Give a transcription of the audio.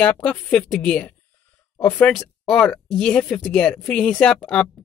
आपका fifth gear. और friends और ये है फिफ्थ गियर। फिर यहीं से आप